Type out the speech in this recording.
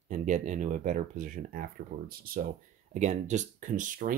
and get into a better position afterwards. So again, just constrain.